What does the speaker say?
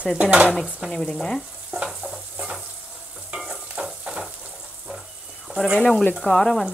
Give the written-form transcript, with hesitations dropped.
சேர்த்து நல்லா மிக்ஸ் பண்ணி விடுங்க. ஒருவேளை உங்களுக்கு காரம் வந்து